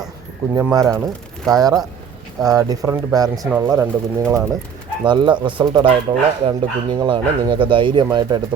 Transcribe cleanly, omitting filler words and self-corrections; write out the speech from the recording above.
കുഞ്ഞന്മാരാണ്. കയറ different പാരൻസിനുള്ള രണ്ട് കുഞ്ഞുങ്ങളാണ്. നല്ല റിസൾട്ടഡ് ആയിട്ടുള്ള രണ്ട് കുഞ്ഞുങ്ങളാണ്. നിങ്ങൾക്ക് ധൈര്യമായിട്ട് എടുത്ത്.